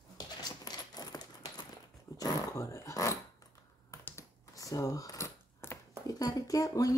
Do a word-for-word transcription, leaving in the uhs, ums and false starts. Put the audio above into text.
What you call it? So you gotta get when